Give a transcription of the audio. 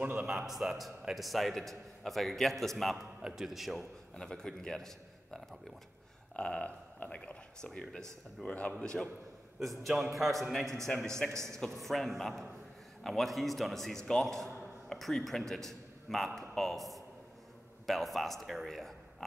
One of the maps that I decided if I could get this map, I'd do the show, and if I couldn't get it, then I probably won't. And I got it, so here it is, and we're having the show. This is John Carson, 1976. It's called the Friend Map, and what he's done is he's got a pre-printed map of Belfast area.